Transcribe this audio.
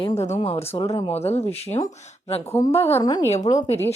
சேர்ந்ததும் அவர் சொல்கிற முதல் விஷயம், கும்பகர்ணன் எவ்வளோ பெரிய